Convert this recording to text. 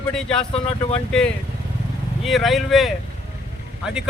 చేస్తున్నటువంటి ఈ రైల్వే అధికారులు.